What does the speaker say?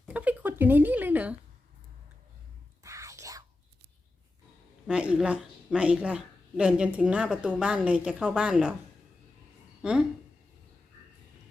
เขาไปขดอยู่ในนี้เลยเหรอ ตายแล้ว มาอีกละ มาอีกละ เดินจนถึงหน้าประตูบ้านเลยจะเข้าบ้านเหรอ หืม